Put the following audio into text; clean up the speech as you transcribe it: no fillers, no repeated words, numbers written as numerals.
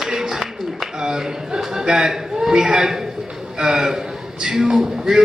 Say too, that we had two really.